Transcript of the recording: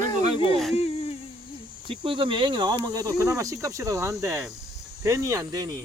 거 가지고 직불금이 앵이 나오면 그래도 그나마 씨값이라도 하는데 되니 안 되니?